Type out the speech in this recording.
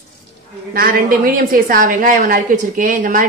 நான் 2 medium size வெங்காயம் நறுக்கி வச்சிருக்கேன். இந்த மாதிரி.